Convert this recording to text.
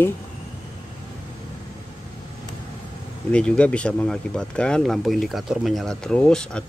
Ini juga bisa mengakibatkan lampu indikator menyala terus.